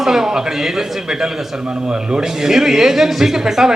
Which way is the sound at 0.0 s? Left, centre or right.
Centre.